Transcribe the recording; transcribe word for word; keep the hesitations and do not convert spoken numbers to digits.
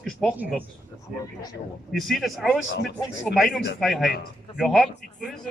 Gesprochen wird. Wie sieht es aus mit unserer Meinungsfreiheit? Wir haben die Größe.